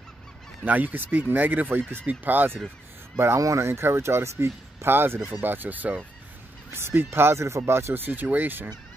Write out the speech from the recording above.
Now, you can speak negative or you can speak positive, but I want to encourage y'all to speak positive about yourself. Speak positive about your situation.